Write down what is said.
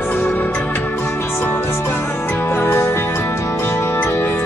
Las olas cantan.